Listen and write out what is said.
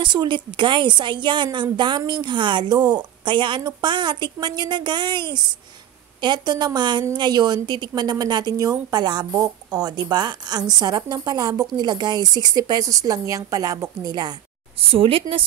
Sulit guys, ayan, ang daming halo. Kaya ano pa, tikman nyo na guys. Eto naman, ngayon, titikman naman natin yung palabok. O, di ba? Ang sarap ng palabok nila guys. 60 pesos lang yung palabok nila. Sulit na.